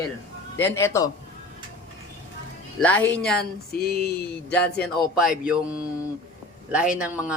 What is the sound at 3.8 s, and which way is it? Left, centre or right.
Speech, left.